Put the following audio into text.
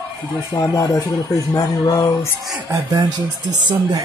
She just found out that she's gonna face Mandy Rose at Vengeance this Sunday.